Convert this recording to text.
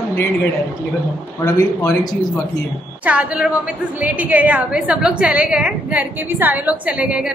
Late गए directly, और अभी और एक चीज़ बाकी है। शार्दुल और मम्मी तो लेट ही गए यहाँ पे, सब लोग चले गए, घर के भी सारे लोग चले गए। घर।